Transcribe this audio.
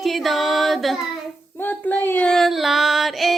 Ki doğdun. Mutlu yıllar.